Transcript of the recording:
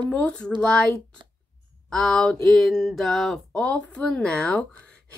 Almost light out in the open now.